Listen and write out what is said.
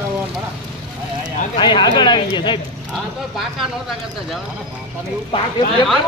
આગળ આવી ગયા સાહેબ. હા, તો પાકા નહોતા કરતા જવા.